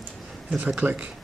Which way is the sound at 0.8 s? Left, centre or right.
Centre.